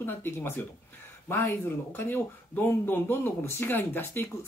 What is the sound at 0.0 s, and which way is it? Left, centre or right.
Speech, left.